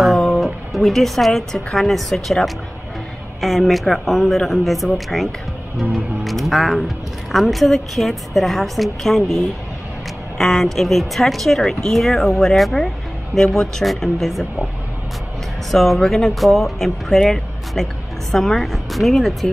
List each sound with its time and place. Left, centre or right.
0.0 s a woman's voice: centre
15.7 s speech: centre